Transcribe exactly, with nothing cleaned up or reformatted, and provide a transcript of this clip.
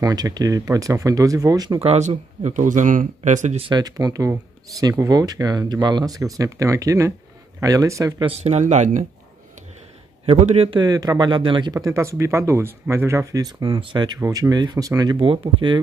Fonte aqui pode ser uma fonte de doze volts, no caso eu estou usando essa de sete ponto cinco volts, que é de balanço, que eu sempre tenho aqui, né? Aí ela serve para essa finalidade, né? Eu poderia ter trabalhado nela aqui para tentar subir para doze, mas eu já fiz com sete volts e meio, funciona de boa, porque